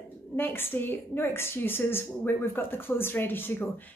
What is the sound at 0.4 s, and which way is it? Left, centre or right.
A woman's voice, left.